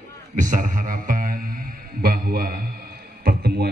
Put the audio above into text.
Besar harapan bahwa pertemuan.